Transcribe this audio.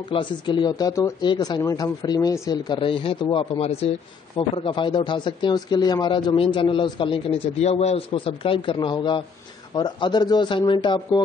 Classes के लिए होता है, तो एक असाइनमेंट हम फ्री में सेल कर रहे हैं, तो वो आप हमारे से ऑफर का फ़ायदा उठा सकते हैं। उसके लिए हमारा जो मेन चैनल है उसका लिंक नीचे दिया हुआ है, उसको सब्सक्राइब करना होगा। और अदर जो असाइनमेंट है आपको।